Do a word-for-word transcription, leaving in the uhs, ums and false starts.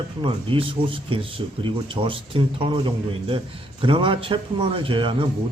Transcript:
채프먼, 리스 호스킨스, 그리고 저스틴 터너 정도인데 그나마 채프먼을 제외하면 모두.